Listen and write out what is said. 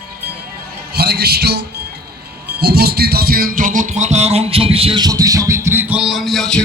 হরে কৃষ্ণ। উপস্থিত আছেন জগৎ মাতার অংশ বিশেষ সতী সাবিত্রী কল্যাণী আছেন।